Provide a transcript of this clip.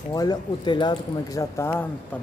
Olha o telhado como é que já tá, tá.